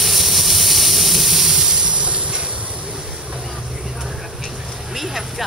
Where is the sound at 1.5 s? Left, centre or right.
Right.